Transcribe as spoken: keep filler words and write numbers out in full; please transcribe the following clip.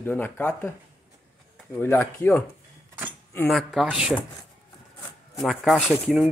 Dona Cata. Vou olhar aqui, ó. Na caixa. Na caixa aqui não.